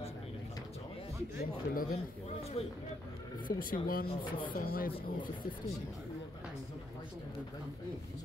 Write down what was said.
1 for 11. 41 for 5 after 15.